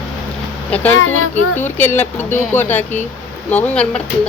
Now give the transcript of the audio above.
ఎక్కడ టూర్కి వెళ్ళినప్పుడు దూకోటాకి మొహం కనబడుతుందా?